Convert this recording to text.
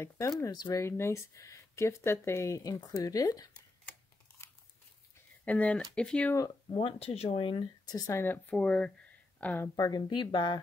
Like them. It was a very nice gift that they included. And then if you want to join to sign up for BargainBeeBox,